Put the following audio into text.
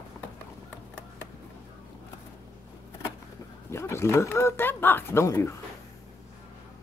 Y'all just love that box, don't you?